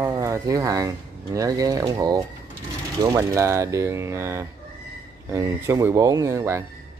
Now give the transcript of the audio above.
Thiếu hàng nhớ ghé ủng hộ. Chỗ mình là đường số 14 nha các bạn.